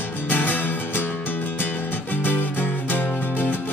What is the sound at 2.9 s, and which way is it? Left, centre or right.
Music, left.